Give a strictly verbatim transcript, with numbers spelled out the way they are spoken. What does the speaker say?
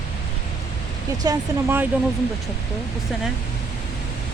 Geçen sene maydanozum da çoktu. Bu sene.